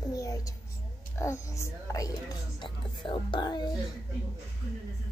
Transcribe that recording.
We are just sorry about that. So bye.